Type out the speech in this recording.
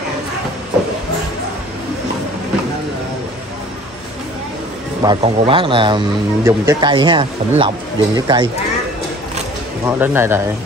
Bà con cô bác là dùng trái cây ha, thỉnh lộc dùng trái cây. Nó đến đây rồi.